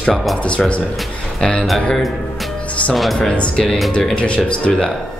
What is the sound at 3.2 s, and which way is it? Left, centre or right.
Speech, left.